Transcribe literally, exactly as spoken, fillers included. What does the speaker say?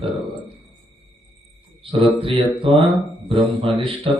ಶ್ರೋತ್ರಿಯತ್ವ, ಬ್ರಹ್ಮನಿಷ್ಠ.